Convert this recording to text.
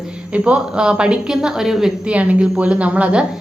ഇപ്പോൾ പഠിക്കുന്ന ഒരു വ്യക്തിയാണെങ്കിൽ പോലും നമ്മളത്